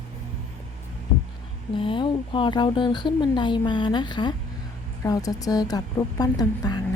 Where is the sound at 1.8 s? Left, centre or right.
Left.